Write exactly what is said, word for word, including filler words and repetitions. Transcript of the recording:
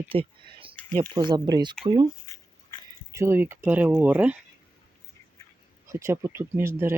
Я позабризкую. Чоловік переоре. Хоча б тут між деревами.